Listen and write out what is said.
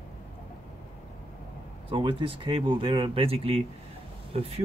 So with this cable there are basically a few